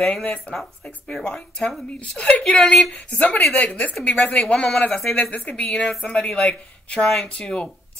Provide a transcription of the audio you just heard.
Saying this, and I was like, Spirit, why are you telling me to like, you know what I mean? So somebody that this could be resonate one-on-one as I say this. This could be, you know, somebody like trying to